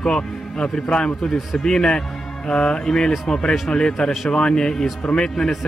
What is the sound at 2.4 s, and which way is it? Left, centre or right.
Speech, left.